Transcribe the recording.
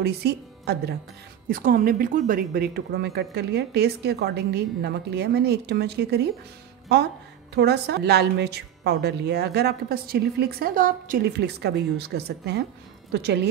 थोड़ी सी अदरक। इसको हमने बिल्कुल बारीक बारीक टुकड़ों में कट कर लिया है। टेस्ट के अकॉर्डिंगली नमक लिया है मैंने 1 चम्मच के करीब, और थोड़ा सा लाल मिर्च पाउडर लिया है। अगर आपके पास चिली फ्लेक्स है तो आप चिली फ्लेक्स का भी यूज़ कर सकते हैं। तो चलिए।